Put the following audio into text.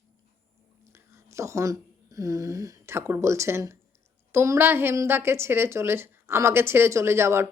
তখন ঠাকুর বলছেন, তোমরা হেমদাকে ছেড়ে চলে, আমাকে ছেড়ে চলে যাওয়ার।